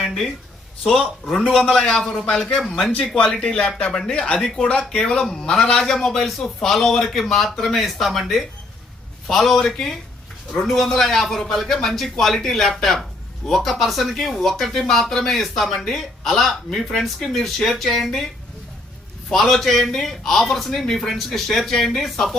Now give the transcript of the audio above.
అండి. సో 250 రూపాయలకే మంచి క్వాలిటీ ల్యాప్టాప్ అండి. అది కూడా కేవలం మన రాజా మొబైల్స్ ఫాలోవర్ కి మాత్రమే ఇస్తామండి. ఫాలోవర్ కి 250 రూపాయలకే మంచి క్వాలిటీ ల్యాప్టాప్ ఒక పర్సన్ కి ఒకటి మాత్రమే ఇస్తామండి. అలా మీ ఫ్రెండ్స్ కి మీరు షేర్ చేయండి, ఫాలో చేయండి, ఆఫర్స్ ని మీ ఫ్రెండ్స్ కి షేర్ చేయండి, సపోర్ట్.